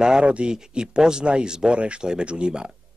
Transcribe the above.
Narodi i poznaj zbore što je među njima.